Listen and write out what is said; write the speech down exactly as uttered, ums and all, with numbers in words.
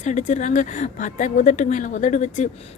அடிச்சிடுறாங்க. பார்த்தா உதட்டுக்கு மேலே உதடு வச்சு.